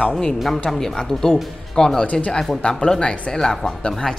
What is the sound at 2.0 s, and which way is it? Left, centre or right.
Speech, left.